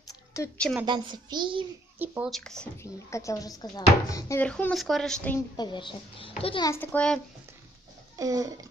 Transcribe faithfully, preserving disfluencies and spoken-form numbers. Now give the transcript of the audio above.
Тут чемодан Софии и полочка Софии, как я уже сказала. Наверху мы скоро что-нибудь повешаем. Тут у нас такое э,